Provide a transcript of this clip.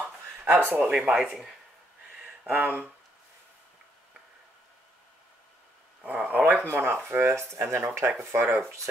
Absolutely amazing. Alright, I'll open one up first and then I'll take a photo.